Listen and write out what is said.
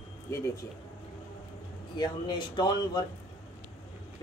ये देखिए, ये हमने स्टोन वर्क।